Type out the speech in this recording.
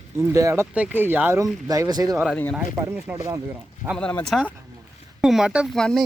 இந்த இடத்துக்கு யாரும் தயவு செய்து வராதீங்க. நாங்கள் பர்மிஷனோட தான் வந்துக்கிறோம். ஆமாம் தானே மச்சான்? மட்டும் பண்ணி.